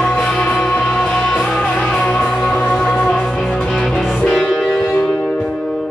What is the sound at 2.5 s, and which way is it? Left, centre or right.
Music, left.